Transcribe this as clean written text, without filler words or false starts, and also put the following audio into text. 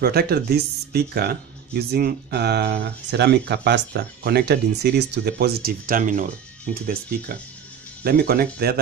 Protected this speaker using a ceramic capacitor connected in series to the positive terminal into the speaker. Let me connect the other.